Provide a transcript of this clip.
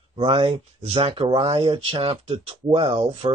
Right? Zechariah chapter 12,